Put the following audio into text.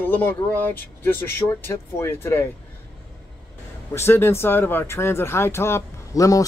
Limo Garage. Just a short tip for you today. We're sitting inside of our Transit Hightop limo